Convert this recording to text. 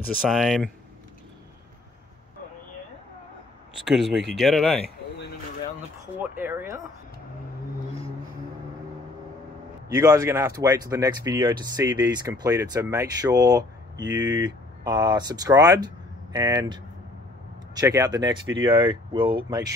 It's the same. It's good as we could get it, eh? All in and around the port area. You guys are gonna have to wait till the next video to see these completed. So make sure you are subscribed and check out the next video. We'll make sure.